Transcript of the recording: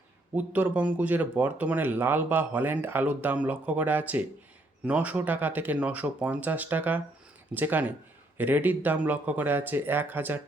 উত্তরবঙ্গ জুড়ে বর্তমানে লাল বা হল্যান্ড আলুর দাম লক্ষ্য করা আছে 900 টাকা থেকে 950 টাকা, যেখানে রেডির দাম লক্ষ্য করা আছে 1000।